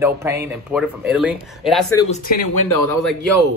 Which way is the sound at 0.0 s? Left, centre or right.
Centre.